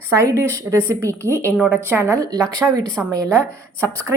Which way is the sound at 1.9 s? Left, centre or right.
Right.